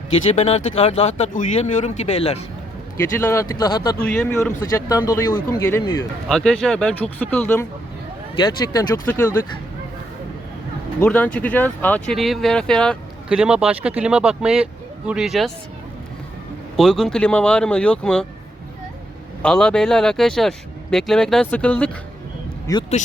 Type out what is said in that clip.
Gece ben artık rahat rahat uyuyamıyorum ki beyler. Geceler artık rahat rahat uyuyamıyorum. Sıcaktan dolayı uykum gelemiyor. Arkadaşlar, ben çok sıkıldım. Gerçekten çok sıkıldık. Buradan çıkacağız. Arçelik'i ve klima, başka klima bakmayı uğrayacağız. Uygun klima var mı yok mu? Allah beyler arkadaşlar. Beklemekten sıkıldık. Yurt dışı.